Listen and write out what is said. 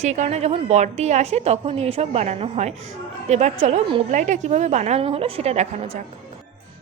সেই কারণে যখন বড়দি আসে তখন এইসব বানানো হয়। এবার চলো মোগলাইটা কীভাবে বানানো হলো সেটা দেখানো যাক।